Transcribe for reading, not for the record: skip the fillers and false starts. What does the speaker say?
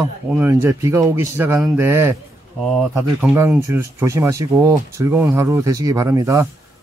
오늘 이제 비가 오기 시작하는데 다들 건강 조심하시고 즐거운 하루 되시기 바랍니다.